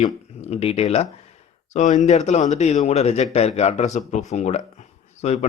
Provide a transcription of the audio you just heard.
டீட்டெயிலாக. ஸோ இந்த இடத்துல வந்துட்டு இதுவும் கூட ரிஜெக்ட் ஆயிருக்கு, அட்ரஸ் ப்ரூஃபும் கூட. ஸோ இப்போ